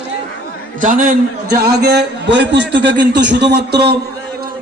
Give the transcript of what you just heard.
জানেন যে আগে বই পুস্তকে কিন্তু শুধুমাত্র।